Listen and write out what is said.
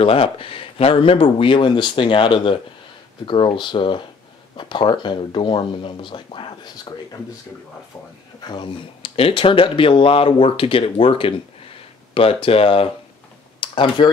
Lap. And I remember wheeling this thing out of the girls' apartment or dorm, and I was like, wow, this is great. I mean, this is going to be a lot of fun. And it turned out to be a lot of work to get it working, but I'm very